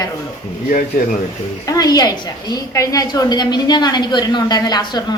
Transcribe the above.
ഈ ആഴ്ചയായിരുന്നു വെച്ചത്? ആ, ഈ ആഴ്ച, ഈ കഴിഞ്ഞ ആഴ്ച കൊണ്ട് ഞാൻ മിനിഞ്ഞാന്നാണ് എനിക്ക് ഒരെണ്ണം ഉണ്ടായിരുന്നത്, ലാസ്റ്റ് ഒരെണ്ണം.